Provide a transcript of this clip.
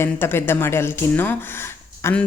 ఎంత పెద్ద మడల్ కిన్నో.